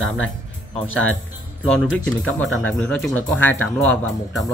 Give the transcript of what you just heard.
Trạm này. Còn xài loa Nuric thì mình cắm vào trạm này cũng được. Nói chung là có hai trạm loa và một trạm loa.